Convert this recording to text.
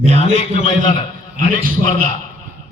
मी अनेक मैदान, अनेक स्पर्धा.